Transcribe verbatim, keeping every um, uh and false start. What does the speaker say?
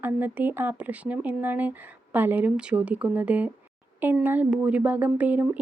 അന്നത്തെ ആ പ്രശ്നം എന്നാണ് പലരും ചോദിക്കുന്നത്. എന്നാൽ ഭൂരിഭാഗം പേരും.